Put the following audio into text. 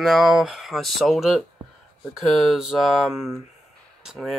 Now I sold it because yeah,